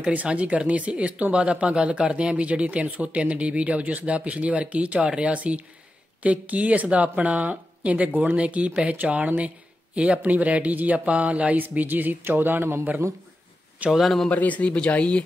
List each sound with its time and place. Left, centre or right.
0.1 s speech: right
14.0 s speech: centre
14.3 s speech: left